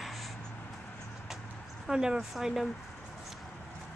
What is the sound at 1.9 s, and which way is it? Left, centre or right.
Speech, centre.